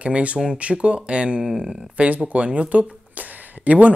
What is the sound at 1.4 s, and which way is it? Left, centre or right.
Speech, centre.